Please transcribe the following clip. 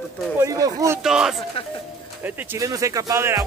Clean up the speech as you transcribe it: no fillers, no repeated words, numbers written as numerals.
¡Morimos juntos! Este chileno se ha escapado de la